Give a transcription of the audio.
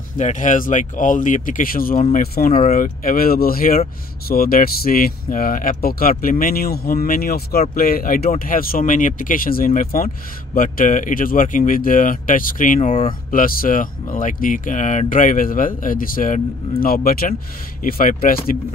That has like all the applications on my phone are available here. So that's the Apple CarPlay menu, home menu of CarPlay. I don't have so many applications in my phone, but it is working with the touch screen or plus like the drive as well. This knob button. If I press the